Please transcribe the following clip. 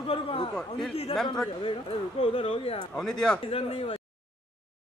रुको, रुको, मैम थोड़ा। अरे रुको, उधर हो गया। अवनीत या। इधर नहीं।